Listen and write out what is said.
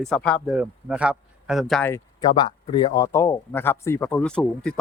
สภาพเดิมนะครับใครสนใจกระบะเกียร์ออโต้นะครับ4ประตูสูงติดต่อ